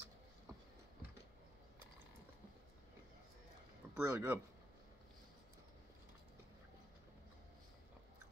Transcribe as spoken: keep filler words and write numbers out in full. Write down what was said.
Really good.